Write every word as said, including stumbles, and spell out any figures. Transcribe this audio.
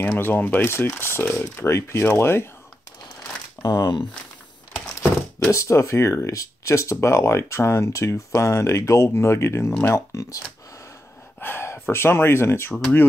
AmazonBasics uh, gray P L A. Um, this stuff here is just about like trying to find a gold nugget in the mountains. For some reason, it's really